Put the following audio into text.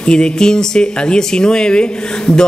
Y de 15 a 19.